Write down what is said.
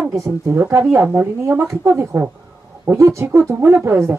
Que se enteró que había un molinillo mágico, dijo: oye chico, tú me lo puedes dejar.